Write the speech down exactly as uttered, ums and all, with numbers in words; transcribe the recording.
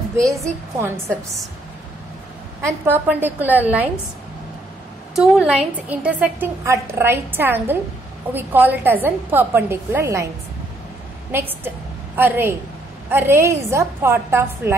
Basic concepts and perpendicular lines. Two lines intersecting at right angle, we call it as an perpendicular lines. Next, a ray. A ray is a part of light.